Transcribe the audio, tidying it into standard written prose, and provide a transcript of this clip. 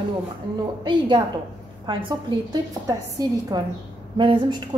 معلومة انه اي gâteau par exemple يطيب تاع السيليكون ما لازمش تكون.